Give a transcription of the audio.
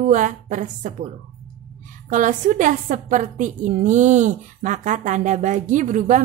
2/10. Kalau sudah seperti ini, maka tanda bagi berubah.